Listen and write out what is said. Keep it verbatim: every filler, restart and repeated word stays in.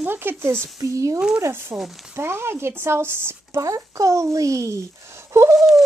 Look at this beautiful bag. It's all sparkly. Ooh.